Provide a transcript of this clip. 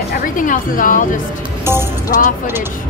Everything else is all just raw footage.